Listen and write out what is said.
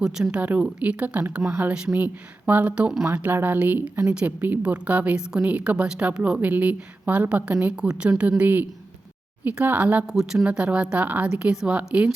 కూర్చుంటారు. ఇక కనక మహాలక్ష్మి వాళ్ళతో మాట్లాడాలి అని చెప్పి బుర్కా వేసుకుని ఇక బస్ స్టాప్లో వెళ్ళి వాళ్ళ పక్కనే కూర్చుంటుంది. ఇక అలా కూర్చున్న తర్వాత ఆదికేశవ ఏం